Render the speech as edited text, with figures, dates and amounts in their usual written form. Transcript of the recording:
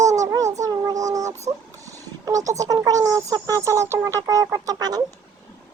নেব। এই যে আমি মুড়িয়ে নিয়েছি, আমি একটু চিকন করে নিয়েছি, আপনারা চাইলে একটু মোটা করেও করতে পারেন।